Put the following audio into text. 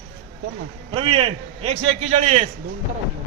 कर ना. प्रवीण, 141. दोन करा.